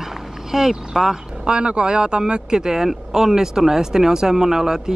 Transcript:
Heippa! Aina kun ajaa tämän mökkitien onnistuneesti, niin on semmonen olo, että